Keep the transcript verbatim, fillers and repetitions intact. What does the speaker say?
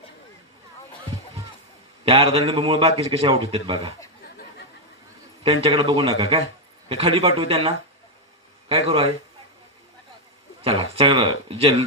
त्या अर्धा लिंबूमुळे बाकीचे कसे आउट होतात बघा. त्यांच्याकडे बघू नका. काय ते खाली पाठवू त्यांना. काय करू आहे? चला, सगळं जल.